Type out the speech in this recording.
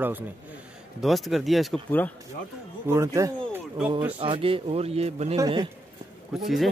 उसने ध्वस्त कर दिया इसको पूरा पूर्णतः। और आगे और ये बने हुए हैं कुछ चीज़ें।